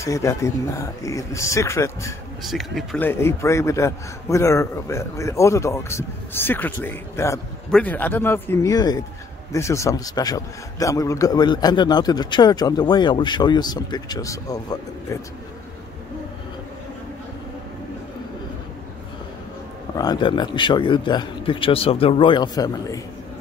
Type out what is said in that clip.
Say that in secret he pray with the Orthodox secretly. That British, I don't know if you knew it. This is something special. Then we'll enter now to the church. On the way, I will show you some pictures of it. All right, then let me show you the pictures of the royal family.